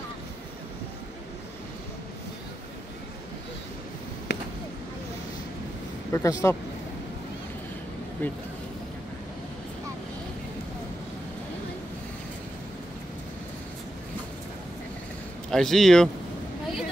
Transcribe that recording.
Becca, stop. Wait. I see you.